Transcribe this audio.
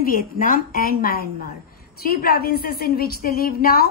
Vietnam and Myanmar. Three provinces in which they live now.